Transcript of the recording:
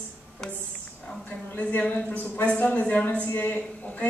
Pues aunque no les dieron el presupuesto, les dieron el sí de, ok,